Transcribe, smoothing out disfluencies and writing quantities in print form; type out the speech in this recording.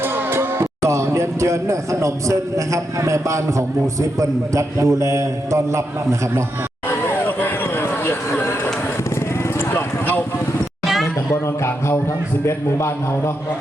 ก็เรียนเจิญนะ ขนมเส้นนะครับ แม่บ้านของหมู่ 10 เปิ้นจัดดูแลต้อนรับนะครับเนาะ เยี่ยม เยี่ยม สุดยอด เฮา ในตำบลดอนก๋างเฮาทั้ง 11 หมู่บ้านเฮาเนาะ